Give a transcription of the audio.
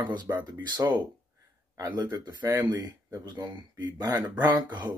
Bronco's about to be sold. I looked at the family that was going to be buying the Bronco.